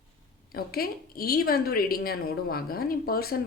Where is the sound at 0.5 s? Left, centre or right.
Left.